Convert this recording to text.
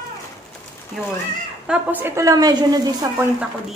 Yun. Tapos, ito lang medyo na-disappoint ako dito.